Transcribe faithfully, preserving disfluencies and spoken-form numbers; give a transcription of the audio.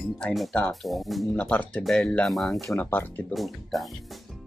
Hai notato una parte bella ma anche una parte brutta.